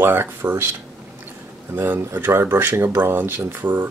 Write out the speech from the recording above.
Black first, and then a dry brushing of bronze, and for